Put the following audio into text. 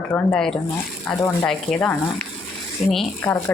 ഉണ്ടായിരുന്നു, അത് ഉണ്ടാക്കിയതാണ്. ഇനി.